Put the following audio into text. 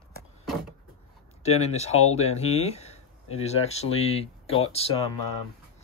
Down in this hole down here, it has actually got some